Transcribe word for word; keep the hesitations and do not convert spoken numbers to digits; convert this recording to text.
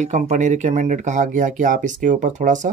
Company recommended कहा गया कि आप इसके ऊपर थोड़ा सा।